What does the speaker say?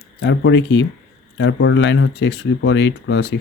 তারপরে কি? তারপর লাইন হচ্ছে x to the power 8 plus.